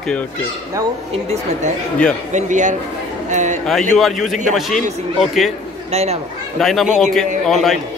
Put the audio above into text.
Now in this method, when we are you are using the machine. Using the Dynamo. Dynamo, okay, all right.